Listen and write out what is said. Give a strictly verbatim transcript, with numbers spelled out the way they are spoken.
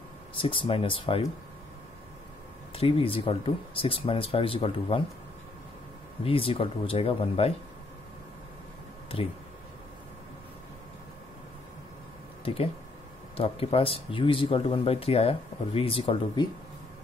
Six minus five, three v is equal to six minus five is equal to one, v is equal to हो जाएगा one by three. ठीक है, तो आपके पास u is equal to one by three आया और v is equal to भी।